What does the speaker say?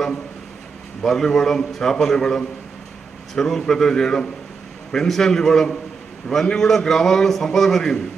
బర్రెలు ఇవ్వడం, చేపలు ఇవ్వడం, చెరువులు పెద్దగా చేయడం, పెన్షన్లు ఇవ్వడం, ఇవన్నీ కూడా గ్రామాలలో సంపద పెరిగింది.